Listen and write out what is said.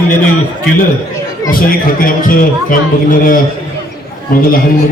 ज्यांनी केलं असं एक हाती आमचं काम बघणारा माझं लहान.